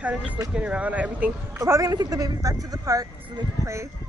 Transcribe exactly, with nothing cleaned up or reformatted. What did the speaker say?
Kind of just looking around at everything. We're probably gonna take the babies back to the park so they can play.